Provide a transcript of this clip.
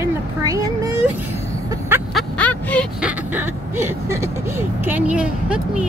In the praying mood? Can you hook me